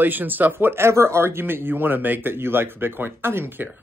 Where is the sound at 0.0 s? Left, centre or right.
Right.